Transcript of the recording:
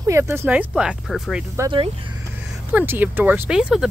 We have this nice black perforated leathering, plenty of door space with a